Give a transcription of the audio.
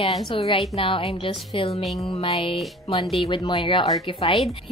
And so right now, I'm just filming my Monday with Moira Archified.